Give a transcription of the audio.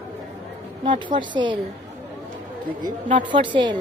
Not for sale. কি কি? Not for sale.